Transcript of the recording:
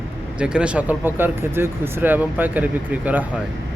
যেখানে সকল প্রকার খেজুর খুচরা এবং পাইকারি বিক্রি করা হয়।